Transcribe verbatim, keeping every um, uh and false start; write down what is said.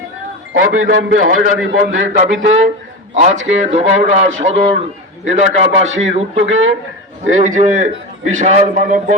অবিলম্বে হয়রানি বন্ধের দাবিতে আজকে ধোবাউড়া সদর এলাকাবাসীর উদ্যোগে এই যে বিশাল মানব।